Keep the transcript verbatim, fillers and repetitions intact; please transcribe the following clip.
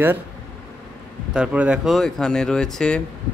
তারপরে দেখো এখানে রয়েছে।